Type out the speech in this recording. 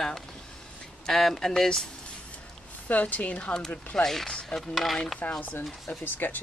Out. And there's 1,300 plates of 9,000 of his sketches.